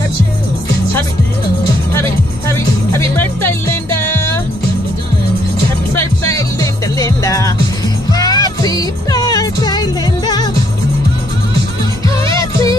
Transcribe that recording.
Happy, happy, happy, happy birthday, Linda. Happy birthday, Linda, Linda. Happy birthday, Linda. Happy.